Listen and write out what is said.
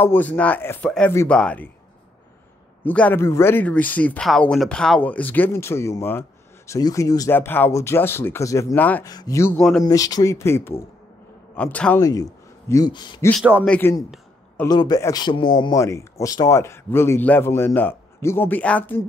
Is not for everybody. You got to be ready to receive power when the power is given to you, man. So you can use that power justly. Because if not, you're going to mistreat people. I'm telling you, you start making a little bit extra more money or start really leveling up, you're going to be acting